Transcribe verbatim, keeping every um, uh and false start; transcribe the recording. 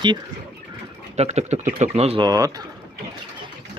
Так, так, так, так, так, назад.